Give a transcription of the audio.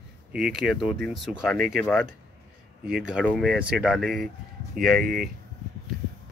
1 या 2 दिन सुखाने के बाद ये घड़ों में ऐसे डाले या ये।